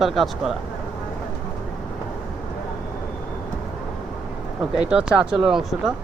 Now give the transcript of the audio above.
কাজ করা। ওকে, এটা হচ্ছে আঁচলের অংশটা।